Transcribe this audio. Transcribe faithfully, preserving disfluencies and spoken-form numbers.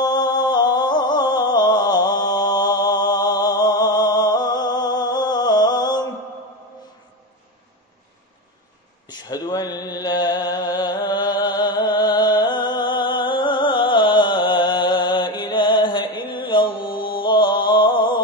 أشهد أن لا إله إلا الله.